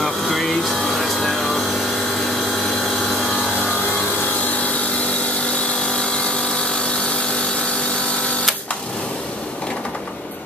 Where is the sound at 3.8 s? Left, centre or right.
Left.